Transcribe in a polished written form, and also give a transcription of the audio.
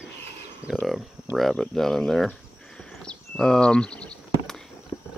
Got a rabbit down in there.